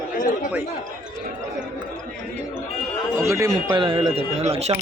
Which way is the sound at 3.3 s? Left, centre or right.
Centre.